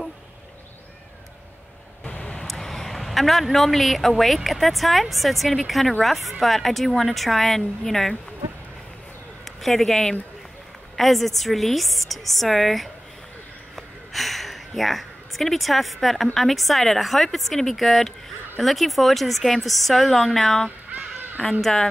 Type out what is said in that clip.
I'm not normally awake at that time, so it's going to be kind of rough, but I do want to try and, you know, play the game as it's released. So yeah, it's going to be tough, but I'm excited. I hope it's going to be good. I've been looking forward to this game for so long now, and